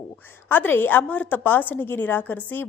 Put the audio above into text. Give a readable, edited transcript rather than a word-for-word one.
ಆದರೆ ಅಮರ್ ತಪಾಸಣೆಗೆ ನಿರಾಕರಿಸಿ.